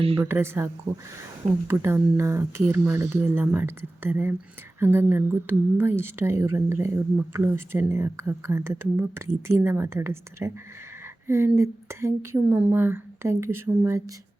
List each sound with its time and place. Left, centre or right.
0.0 s speech: right
0.3 s a woman's voice: centre